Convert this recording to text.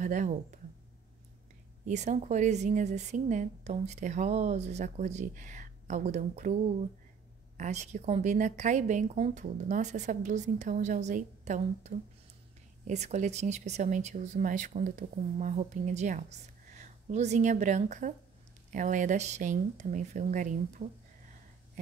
Guarda-roupa. E são coresinhas assim, né? Tons terrosos, a cor de algodão cru. Acho que combina, cai bem com tudo. Nossa, essa blusa então eu já usei tanto. Esse coletinho especialmente eu uso mais quando eu tô com uma roupinha de alça. Blusinha branca, ela é da Shein, também foi um garimpo.